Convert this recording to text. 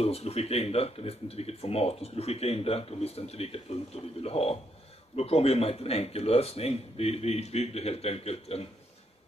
Hur de skulle skicka in det, de visste inte vilket format de skulle skicka in det, de visste inte vilka punkter vi ville ha. Och då kom vi med en enkel lösning. Vi byggde helt enkelt en